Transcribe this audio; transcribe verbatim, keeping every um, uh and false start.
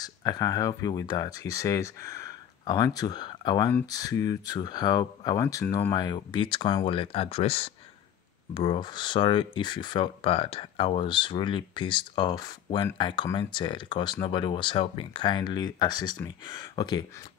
I can help you with that. He says, I want to I want you to help. I want to know my Bitcoin wallet address. Bro, sorry if you felt bad. I was really pissed off when I commented because nobody was helping. Kindly assist me. Okay.